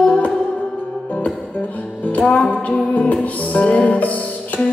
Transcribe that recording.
Doctor said it's true.